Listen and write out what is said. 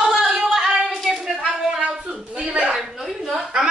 Oh, well, you know what? I don't even care because I'm going out too. See you later. No, you're not. I'm